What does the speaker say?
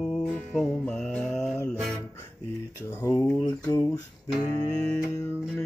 For my Lord. It's a Holy Ghost building.